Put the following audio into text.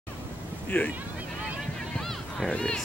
Yay. There it is.